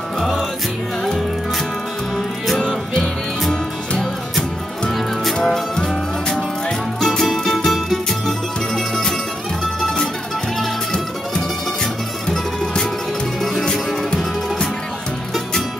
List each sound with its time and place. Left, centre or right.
0.2 s music: centre
2.1 s music: centre
4.0 s music: centre
7.0 s music: centre